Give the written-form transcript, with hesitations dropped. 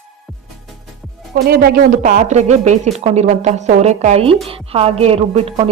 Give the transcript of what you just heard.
ಕೊನೆಯದಾಗಿ ಒಂದು ಪಾತ್ರೆಗೆ ಬೇಯಿಸಿಟ್ಕೊಂಡಿರುವಂತಹ ಸೋರೆಕಾಯಿ ಹಾಗೆ.